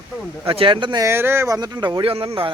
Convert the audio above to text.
ആ ചേട്ടൻ നേരെ വന്നിട്ടുണ്ടോ? ഓടി വന്നിട്ടുണ്ടോ?